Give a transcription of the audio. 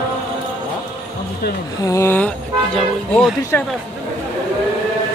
হ্যাঁ, যাবো। ও 30 টাকা।